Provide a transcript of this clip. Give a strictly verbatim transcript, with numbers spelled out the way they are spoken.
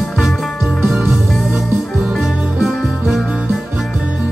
(no speech)